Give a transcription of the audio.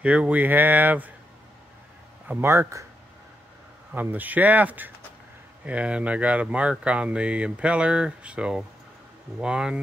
Here we have a mark on the shaft, and I got a mark on the impeller. So 1,